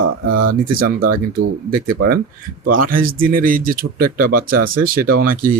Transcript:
নিতে চান তারা কিন্তু দেখতে পারেন। তো 28 দিনের এই যে ছোট্ট একটা বাচ্চা আছে সেটাও নাকি